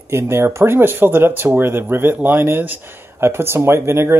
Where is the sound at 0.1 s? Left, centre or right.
Right.